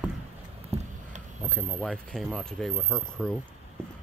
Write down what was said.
Okay, my wife came out today with her crew.